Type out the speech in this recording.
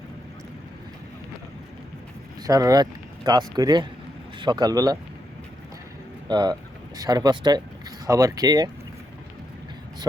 সারা রাত কাজ করে সকালবেলা 5:30টায় খাবার খেয়ে।